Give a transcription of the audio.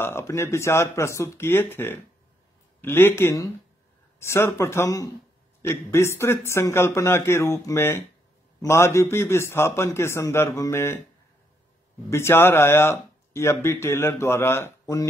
अपने विचार प्रस्तुत किए थे, लेकिन सर्वप्रथम एक विस्तृत संकल्पना के रूप में महाद्वीपीय विस्थापन के संदर्भ में विचार आया एफ.बी. टेलर द्वारा।